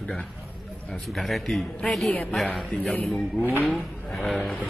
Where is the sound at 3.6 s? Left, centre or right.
Centre.